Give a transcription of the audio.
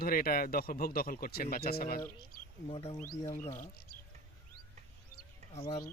ধরে এটা ভোগ দখল করছেন বা চাষাবাদ? মোটামুটি আমরা আমার।